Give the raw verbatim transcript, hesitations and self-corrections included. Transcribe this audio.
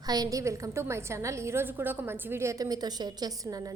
Hi అండి, welcome to my channel. ఈరోజు కూడా ఒక మంచి వీడియో అయితే మీతో షేర్ చేస్తున్నాను.